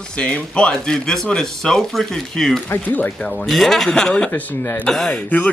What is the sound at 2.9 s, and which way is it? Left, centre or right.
Speech, left.